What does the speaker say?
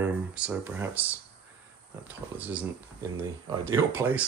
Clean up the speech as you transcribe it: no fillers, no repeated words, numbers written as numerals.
So perhaps that toilet isn't in the ideal place.